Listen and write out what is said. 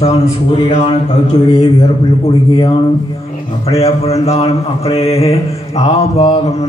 സൂര്യനാണ് കഴുത്തുവരെ വിയർപ്പിൽ കുളിക്കുകയാണ്. മക്കളെ, അപ്പോഴെന്താണ് മക്കളെ ആ ഭാഗം?